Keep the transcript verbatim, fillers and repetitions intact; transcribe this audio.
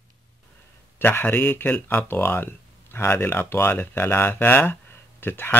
تحريك الأطوال، هذه الأطوال الثلاثة تتحرك.